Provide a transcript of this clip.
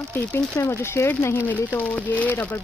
टीपिंग्स में मुझे शेड नहीं मिली तो ये रबर।